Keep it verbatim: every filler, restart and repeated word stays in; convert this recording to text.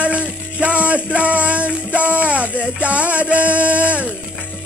शास्त्रांचा विचार.